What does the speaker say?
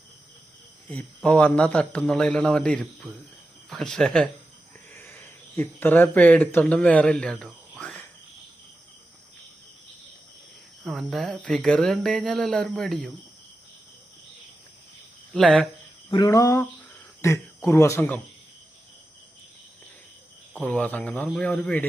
ഇപ്പൊ വന്നാ തട്ടുന്നുള്ളതിലാണ് അവന്റെ ഇരിപ്പ്. പക്ഷേ ഇത്ര പേടിത്തൊണ്ടും വേറെ ഇല്ല കേട്ടോ. അവന്റെ ഫിഗർ കണ്ടു കഴിഞ്ഞാൽ എല്ലാവരും പേടിക്കും അല്ലേ ബ്രൂണോ? ദേ കുറുവാ സംഘം, കുറുവാ സംഘം എന്ന് പറയുമ്പോൾ അവന് പേടി.